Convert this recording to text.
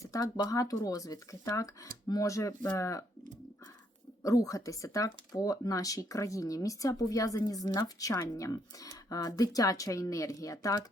Так, багато розвідки, так, може рухатися, так, по нашій країні. Місця, пов'язані з навчанням, дитяча енергія, так.